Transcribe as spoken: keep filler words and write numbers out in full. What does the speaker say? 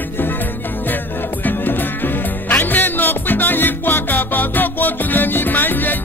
Àìmẹ́nà pítà yìí kó àkàbà tó kó tún lẹ́mí máa yẹ.